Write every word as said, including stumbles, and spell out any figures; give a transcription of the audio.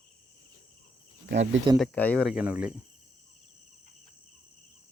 കടിച്ചെന്റെ കൈ പറിക്കണം പുള്ളി.